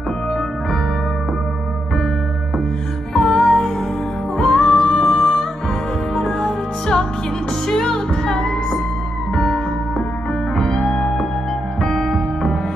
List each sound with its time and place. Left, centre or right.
3.1 s music: centre
10.5 s music: centre